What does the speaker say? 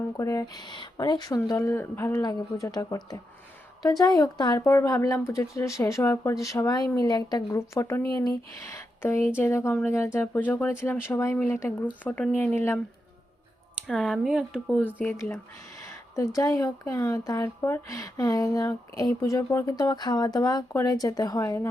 করে অনেক সুন্দর ভালো লাগে পুজোটা করতে। তো যাই হোক, তারপর ভাবলাম পুজোটা শেষ হওয়ার পর যে সবাই মিলে একটা গ্রুপ ফটো নিয়ে নিই। তো এই যে দেখো, আমরা যারা যারা পুজো করেছিলাম সবাই মিলে একটা গ্রুপ ফটো নিয়ে নিলাম, আর আমিও একটু পোজ দিয়ে দিলাম। তো যাই হোক, তারপর এই পুজোর পর কিন্তু আবার খাওয়া দাওয়া করে যেতে হয়।